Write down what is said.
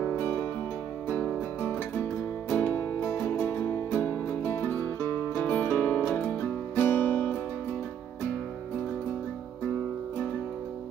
(no speech)